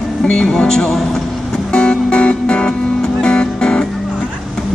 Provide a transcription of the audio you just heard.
미워져.